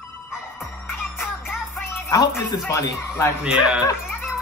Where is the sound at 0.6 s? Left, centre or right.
Centre.